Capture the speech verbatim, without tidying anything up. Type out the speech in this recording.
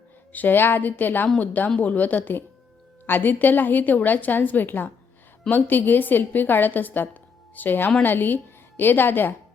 श्रेया आदित्यला मुद्दाम बोलवत होते. आदित्यलाही तेवढा चान्स भेटला. मग तिघे सेल्फी काढत असतात. श्रेया म्हणाली, ए दाद्या.